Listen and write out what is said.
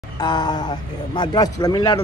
Madrasta Tamil Nadu.